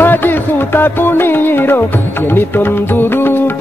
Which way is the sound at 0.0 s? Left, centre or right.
Left.